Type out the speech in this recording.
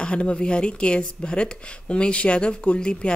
Hanuma Vihari, KS Bharat, Umesh Yadav, Kuldeep.